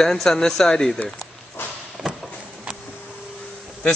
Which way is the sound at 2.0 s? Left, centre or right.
Centre.